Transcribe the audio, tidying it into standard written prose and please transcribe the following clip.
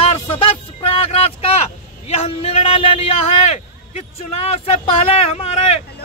सदस्य प्रयागराज का यह निर्णय ले लिया है कि चुनाव से पहले हमारे।